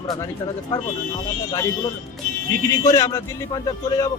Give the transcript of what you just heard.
আমরা গাড়ি চালাতে পারবো না, নাহলে আমরা গাড়িগুলো বিক্রি করে আমরা দিল্লি পাঞ্জাব চলে যাব।